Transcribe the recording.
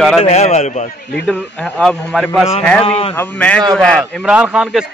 है हमारे पास लीडर, अब हमारे पास है भी। अब मैं जो है इमरान खान के।